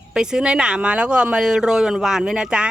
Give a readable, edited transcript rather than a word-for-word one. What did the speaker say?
ไปซื้อน้อยหนามาแล้วก็มาโรยหวานๆไว้นะจ๊ะ